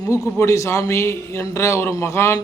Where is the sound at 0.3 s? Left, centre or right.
Left.